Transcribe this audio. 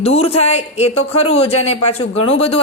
દૂર થાય એ તો ખરું જ અને પાછું ઘણું બધું.